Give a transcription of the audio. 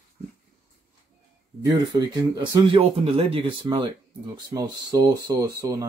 Beautiful. You can, as soon as you open the lid, you can smell it. It smells so, so, so nice.